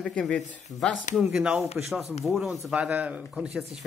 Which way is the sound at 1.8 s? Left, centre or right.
Centre.